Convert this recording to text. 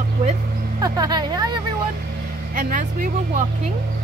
With. Hi everyone. And as we were walking,